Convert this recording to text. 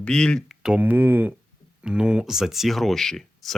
Тому, ну, за ці гроші це.